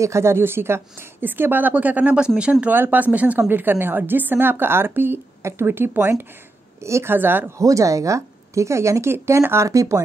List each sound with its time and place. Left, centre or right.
0.0 s a woman's voice: right; by 2.5 s centre
2.7 s a woman's voice: right
7.2 s a woman's voice: right
7.5 s a woman's voice: right